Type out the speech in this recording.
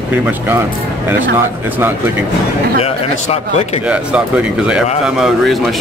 Pretty much gone, and it's not clicking. Yeah, and it stopped clicking. Yeah, it stopped clicking because like every time I would raise my